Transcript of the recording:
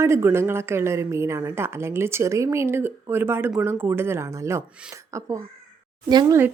ഗുണങ്ങളൊക്കെ ഉള്ളൊരു മീനാണ് കേട്ടോ. അല്ലെങ്കിൽ ചെറിയ മീനിന് ഒരുപാട് ഗുണം കൂടുതലാണല്ലോ. അപ്പോൾ ഞങ്ങൾ.